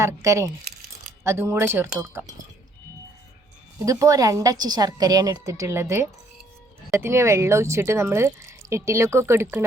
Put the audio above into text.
ശർക്കരയാണ്, അതും കൂടെ ചേർത്ത് കൊടുക്കാം. ഇതിപ്പോൾ 2 അച്ച് ശർക്കരയാണ് എടുത്തിട്ടുള്ളത്. അതിന് വെള്ളം ഒഴിച്ചിട്ട് നമ്മൾ ഇഡ്ഡലിക്കൊക്കെ എടുക്കുന്ന.